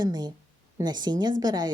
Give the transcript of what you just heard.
Насіння збирають.